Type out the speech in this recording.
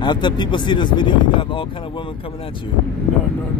After people see this video, you have all kind of women coming at you. No.